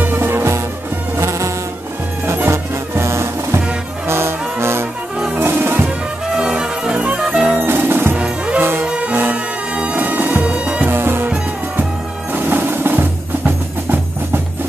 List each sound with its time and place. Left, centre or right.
0.0 s music: right
1.1 s music: right
2.2 s music: right
6.3 s music: centre
7.5 s music: right
8.1 s music: right
10.9 s music: right
12.3 s music: right